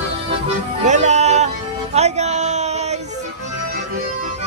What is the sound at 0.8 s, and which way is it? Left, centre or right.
Music, right.